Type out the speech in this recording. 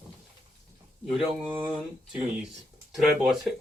요령은 지금 이 드라이버가